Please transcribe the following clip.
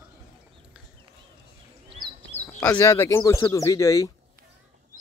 Rapaziada, quem gostou do vídeo aí,